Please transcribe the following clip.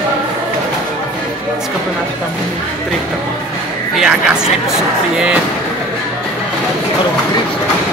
Esse campeonato tá muito treta, mano. BH sempre surpreende. Olha o Cristo.